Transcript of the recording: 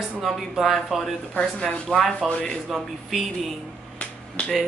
Person's gonna be blindfolded. The person that's blindfolded is gonna be feeding this.